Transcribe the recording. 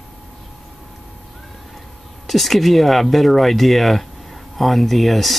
Just give you a better idea on the